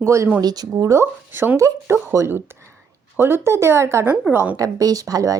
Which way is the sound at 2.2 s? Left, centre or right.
Right.